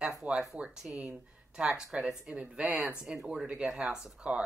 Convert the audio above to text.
FY14 tax credits in advance in order to get House of Cards.